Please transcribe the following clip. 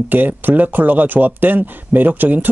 함께 블랙 컬러가 조합된 매력적인.